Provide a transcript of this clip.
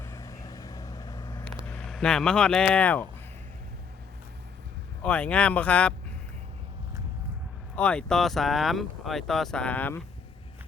น่ะมาฮอดแล้ว อ้อยงามบ่ครับ อ้อยต่อสามอ้อยต่อสาม